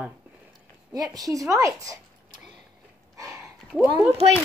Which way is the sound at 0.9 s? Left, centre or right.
Right.